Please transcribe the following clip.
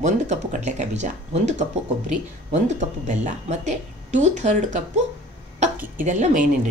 1 ಕಪ್ಪು ಕಡಲೆಕಾಯಿ ಬೀಜ, 1 ಕಪ್ಪು ಕೊಬ್ಬರಿ, 1 ಕಪ್ಪು ಬೆಲ್ಲ ಮತ್ತು 2/3 ಕಪ್ಪು ಅಕ್ಕಿ. ಇದೆಲ್ಲ ಮೇನ್.